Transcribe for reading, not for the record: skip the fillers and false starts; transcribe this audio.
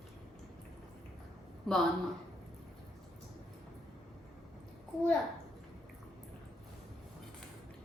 బాగుంది. కూర.